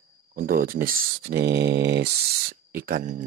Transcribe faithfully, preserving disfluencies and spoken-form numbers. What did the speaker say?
Untuk jenis-jenis ikan.